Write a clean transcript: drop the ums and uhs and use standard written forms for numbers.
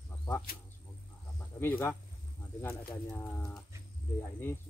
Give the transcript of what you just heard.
Bapak. Nah, semoga harapan kami juga dengan adanya budaya ini.